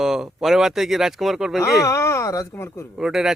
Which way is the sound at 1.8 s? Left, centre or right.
Left.